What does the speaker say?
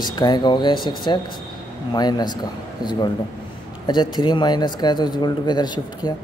इसका का हो गया 6x minus का is equal to, अच्छा 3 माइनस का है तो is equal to के इधर शिफ्ट किया।